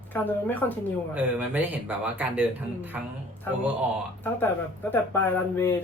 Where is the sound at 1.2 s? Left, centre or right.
Centre.